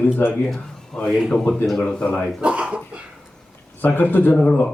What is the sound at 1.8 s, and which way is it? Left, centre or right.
Speech, left.